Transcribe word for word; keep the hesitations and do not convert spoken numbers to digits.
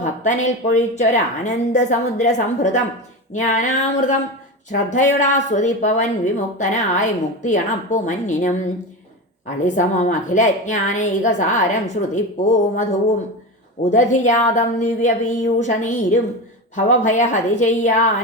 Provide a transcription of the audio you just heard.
ഭക്തനിൽ പൊഴിച്ചൊരാനന്ദ സമുദ്ര സംഭൃതം ജ്ഞാനാമൃതം ശ്രദ്ധയോടാസ്വദിപ്പവൻ വിമുക്തനായി മുക്തിയണപ്പുമന്യനും. അളിസമമഖിലജ്ഞാനൈകസാരം ശ്രുതിപ്പൂമധുവും ഉദധിജാതം ദിവ്യപീയൂഷനീരും ഭവഭയഹതി ചെയ്യാൻ.